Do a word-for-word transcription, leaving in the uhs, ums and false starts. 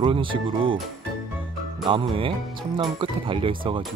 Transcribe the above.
이런 식으로 나무에 참나무 끝에 달려 있어가지고.